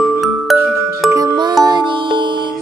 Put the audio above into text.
Good morning.